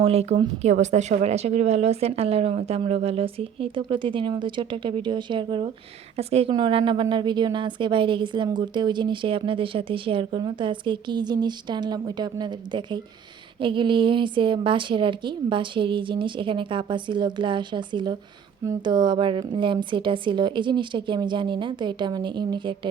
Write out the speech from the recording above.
আলাইকুম, কী অবস্থা সবার? আশা করি ভালো আছেন। আল্লাহর রহমতে আমরাও ভালো আছি। এই তো প্রতিদিনের মতো ছোট্ট একটা ভিডিও শেয়ার করব। আজকে কোনো রান্না বান্নার ভিডিও না, আজকে বাইরে গেছিলাম ঘুরতে, ওই জিনিসটাই আপনাদের সাথে শেয়ার করবো। তো আজকে কী জিনিসটা আনলাম ওইটা আপনাদের দেখাই। এগুলি হচ্ছে বাঁশের আর কি, বাঁশেরই জিনিস। এখানে কাপ আছিল, গ্লাস আছিল, তো আবার ল্যাম্প সেট আছিল। এই জিনিসটা কি আমি জানি না, তো এটা মানে ইউনিক একটা।